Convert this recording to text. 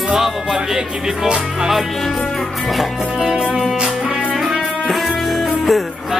Слава во веки веков. Аминь.